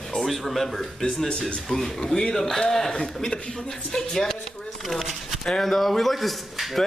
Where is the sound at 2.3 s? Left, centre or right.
Centre.